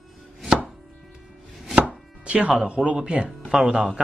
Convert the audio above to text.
切好的胡萝卜片放入到干。